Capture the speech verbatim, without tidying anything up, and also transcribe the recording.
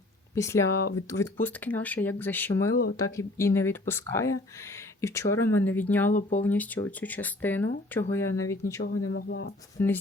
Після відпустки нашої як защемило, так і не відпускає. І вчора мене відняло повністю цю частину, чого я навіть нічого не могла не.